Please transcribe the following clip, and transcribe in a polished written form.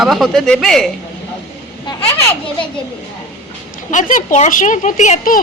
বাবা হতে দেবে? হ্যাঁ, দেবে দেবে। আচ্ছা, পড়াশোনার প্রতি এত